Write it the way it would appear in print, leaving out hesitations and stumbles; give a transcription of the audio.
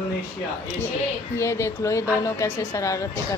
ये देख लो, ये दोनों कैसे शरारतें कर।